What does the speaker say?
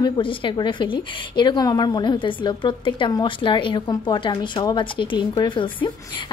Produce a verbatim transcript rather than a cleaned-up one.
আমি পরিষ্কার করে ফেলি, এরকম আমার মনে হইতেছিল। প্রত্যেকটা মশলার এরকম পট আমি সব আজকে ক্লিন করে ফেলছি।